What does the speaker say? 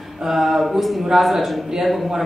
Uistinu razrađen prijedlog, moram